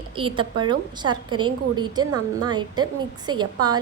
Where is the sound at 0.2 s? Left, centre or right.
Centre.